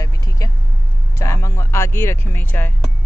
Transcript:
अभी ठीक है, चाय मंगवा, आगे ही रखे मेरी चाय।